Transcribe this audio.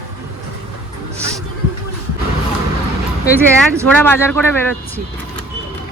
এই যে এক ঝোড়া বাজার করে বেরোচ্ছি।